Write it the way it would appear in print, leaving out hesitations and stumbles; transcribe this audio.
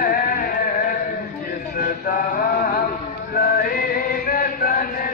जिस दा लईन।